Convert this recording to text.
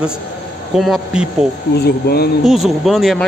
Como a People. Uso urbano. Uso urbano e é mais.